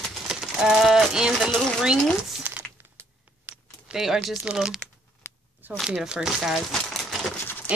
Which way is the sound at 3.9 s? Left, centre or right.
Centre.